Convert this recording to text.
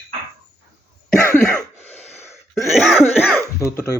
উত্তরটা।